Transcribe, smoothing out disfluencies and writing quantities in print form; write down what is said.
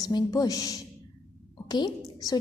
Mean bush. Okay, so.